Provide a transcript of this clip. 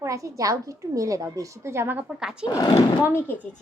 আছে, যাও গিয়ে একটু মেলে দাও, বেশি তো জামা কাপড় কাচিনি, কমই কেচেছি।